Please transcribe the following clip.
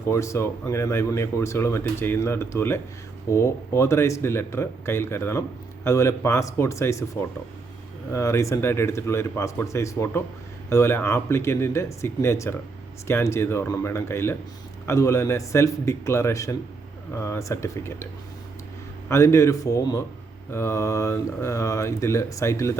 കോഴ്സോ അങ്ങനെ നൈപുണ്യ കോഴ്സുകളോ മറ്റും ചെയ്യുന്നിടത്തുപോലെ ഓതറൈസ്ഡ് ലെറ്റർ കയ്യിൽ കരുതണം. അതുപോലെ passport size photo, റീസെന്റായിട്ട് എടുത്തിട്ടുള്ള ഒരു passport size photo, അതുപോലെ ആപ്ലിക്കൻറ്റിന്റെ സിഗ്നേച്ചർ സ്കാൻ ചെയ്ത് ഒരെണ്ണം വേണം കയ്യിൽ. അതുപോലെ തന്നെ self declaration certificate, അതിന്റെ ഒരു ഫോം ഇതിൽ സൈറ്റിൽ.